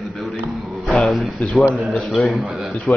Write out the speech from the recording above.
In the building, or There's one in this room. There's one.